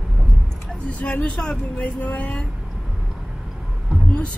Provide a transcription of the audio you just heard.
A gente vai no shopping, mas não é no